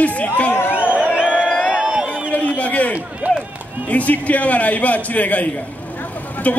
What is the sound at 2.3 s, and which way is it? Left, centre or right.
Speech, left.